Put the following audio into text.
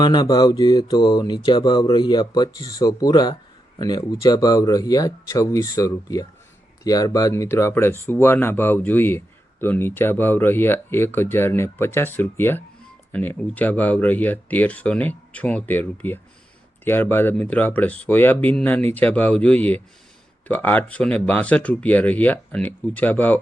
ના ભાવ જોઈએ તો નીચા ભાવ રહ્યા 2500 પૂરા અને ઊંચા ભાવ રહ્યા 2600 રૂપિયા. ત્યારબાદ મિત્રો, આપણે સુવાના ભાવ જોઈએ તો નીચા ભાવ રહ્યા 1050 રૂપિયા અને ઊંચા ભાવ રહ્યા 1376 રૂપિયા. ત્યારબાદ મિત્રો, આપણે સોયાબીનના નીચા ભાવ જોઈએ તો 862 રૂપિયા રહ્યા અને ઊંચા ભાવ.